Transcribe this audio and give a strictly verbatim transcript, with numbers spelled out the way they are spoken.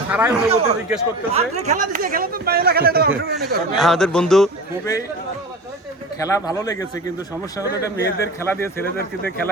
সারাই অনুভূতি জিজ্ঞেস করতেছে। আমাদের বন্ধু। খুবই খেলা ভালো লেগেছে, কিন্তু সমস্যা হলো এটা মেয়েদের খেলা দিয়ে ছেলেদের কিন্তু খেলা।